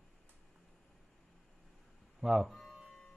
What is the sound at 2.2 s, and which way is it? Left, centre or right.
Speech, centre.